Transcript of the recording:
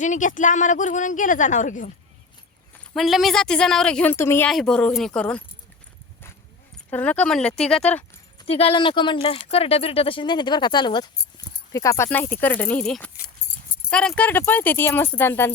घेतलं आम्हाला बोलवून आणि गेलं जनावर घेऊन. म्हणलं मी जाते जनावर घेऊन, तुम्ही या ही बरोबरी करून. तर नका म्हणलं, तिघा तर तिघाला नका म्हणलं. करडं बिरडं तशी नेली बरं का चालवत, पिकापात नाही ती करडं नेली, कारण करडं पळते ती या मस्त दान दान.